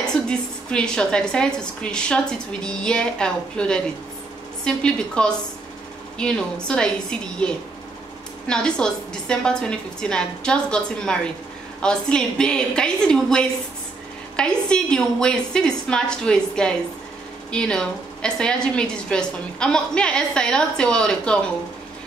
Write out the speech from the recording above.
I took this screenshot, I decided to screenshot it with the year I uploaded it, simply because, you know, so that you see the year. Now this was December 2015. I had just gotten married. I was still a babe. Can you see the waist? Can you see the waist? See the snatched waist, guys? You know, Esther Yaji made this dress for me. Me and Esther, I don't say where they come. Oh.